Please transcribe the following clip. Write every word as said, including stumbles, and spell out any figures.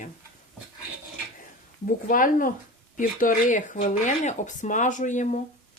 Буквально півтори хвилини обсмажуємо.